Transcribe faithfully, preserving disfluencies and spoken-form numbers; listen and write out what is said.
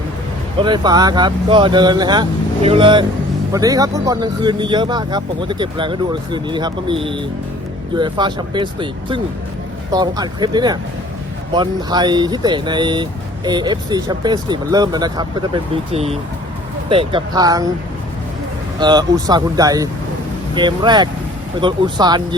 รถไฟฟ้าครับ ก็เดินเลยฮะชิวเลย วันนี้ครับฟุตบอลกลางคืนมีเยอะมากครับ ผมก็จะเก็บแรงให้ดูกลางคืนนี้ครับ ก็มี UEFA Champions League ซึ่ง ตอนผมอัดคลิปนี้เนี่ย บอลไทยที่เตะใน เอ เอฟ ซี Champions League มันเริ่มแล้วนะครับ ก็จะเป็น บี จี เตะกับทาง เอ่ออุลซานฮุนได เกมแรกเป็นตัวอุลซาน